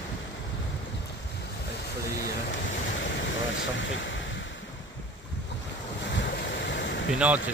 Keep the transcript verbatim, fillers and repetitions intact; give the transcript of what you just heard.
Hopefully uh, buy something. Been hard to